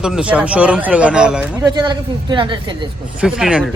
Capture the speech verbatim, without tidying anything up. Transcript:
Showrooms లో కానీ అలా. ఇది వచ్చేదానికి fifteen hundred sale చేసుకోవచ్చు. Fifteen hundred.